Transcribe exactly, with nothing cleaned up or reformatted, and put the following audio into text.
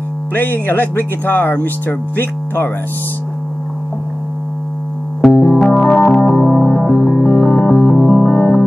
Playing electric guitar, Mister Vic Torres.